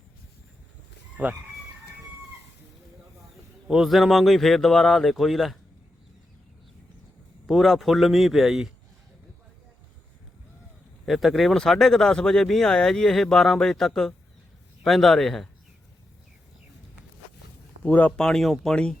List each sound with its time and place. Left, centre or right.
1.1 s speech: centre
3.7 s speech: centre
7.4 s speech: centre
11.0 s speech: centre
17.8 s speech: left
18.2 s speech: centre